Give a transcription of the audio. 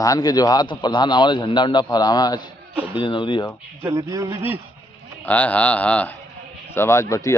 प्रधान के जो हाथ प्रधान हमारे झंडा उंडा फहरावा आज 26 जनवरी हो। जलेबी उलेबी। हाँ, सब आज बटी।